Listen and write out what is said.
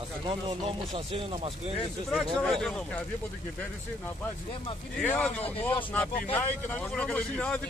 Συγγνώμη, ο νόμος σας είναι να μας κλείνετε εσείς τον δρόμο; Οποιαδήποτε κυβέρνηση να βάζει ένα νομό να πεινάει και να μην μπορεί να καλλιεργήσει.